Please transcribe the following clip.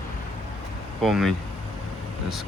Повний.